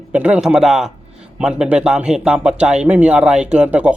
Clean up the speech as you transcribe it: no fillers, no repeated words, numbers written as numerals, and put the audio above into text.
เป็นเรื่องธรรมดา มันเป็นไปตามเหตุตามปัจจัยไม่มีอะไรเกินไปกว่า